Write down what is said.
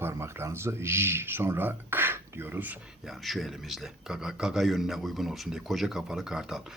Parmaklarınızı J, sonra K diyoruz. Yani şu elimizle gaga yönüne uygun olsun diye koca kafalı kartal.